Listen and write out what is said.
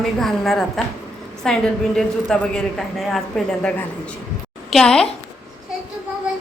मी घालणार आता सँडल बिंडल, जुता वगैरे काही नाही, आज पहिल्यांदा घालायची. क्या है?